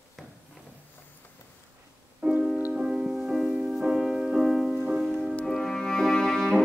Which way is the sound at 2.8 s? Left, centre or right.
Centre.